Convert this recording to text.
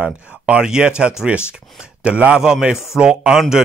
Are yet at risk. The lava may flow under.